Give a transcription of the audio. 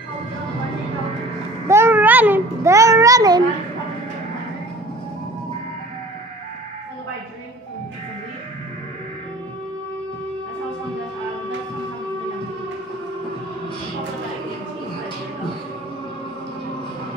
They're running. They're running. I buy drink some meat. That's how some. That's sometimes.